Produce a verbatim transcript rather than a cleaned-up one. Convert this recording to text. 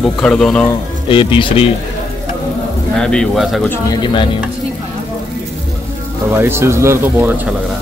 बुखड़ दोनों, ये तीसरी मैं भी हूँ, ऐसा कुछ नहीं है कि मैं नहीं हूँ। तो भाई सिजलर तो बहुत अच्छा लग रहा है।